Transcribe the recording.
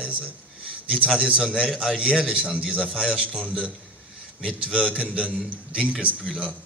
Die traditionell alljährlich an dieser Feierstunde mitwirkenden Dinkelsbühler